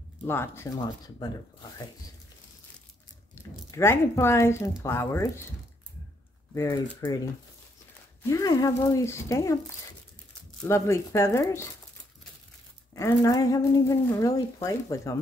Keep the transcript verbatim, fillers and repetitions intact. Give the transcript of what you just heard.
Lots and lots of butterflies. Dragonflies and flowers. Very pretty. Yeah, I have all these stamps. Lovely feathers. And I haven't even really played with them.